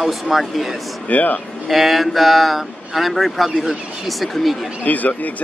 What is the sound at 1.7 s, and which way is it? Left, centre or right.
A man's voice, centre.